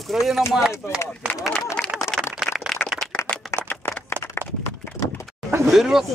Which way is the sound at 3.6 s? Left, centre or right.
Left.